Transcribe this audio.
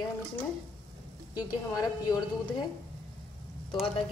हम इसमें, क्योंकि हमारा प्योर दूध है तो आधा।